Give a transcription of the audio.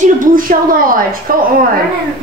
See the blue Shell Dodge. Come on.